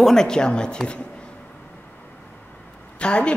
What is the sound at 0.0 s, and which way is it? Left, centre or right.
Speech, centre.